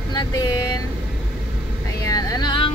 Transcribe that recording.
Na din. Ayan. Ano ang